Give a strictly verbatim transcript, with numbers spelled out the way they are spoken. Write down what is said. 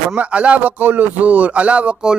फरमाया अला वक़ौल ज़ूर, अला वक़ौल।